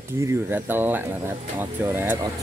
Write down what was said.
Diri ret telek lah ret. Ojo ret, ojo.